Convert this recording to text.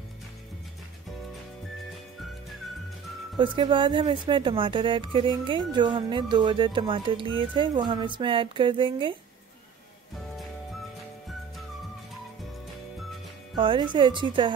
उसके बाद हम इसमें टमाटर ऐड करेंगे। जो हमने 2 अदद टमाटर लिए थे वो हम इसमें ऐड कर देंगे और इसे अच्छी तरह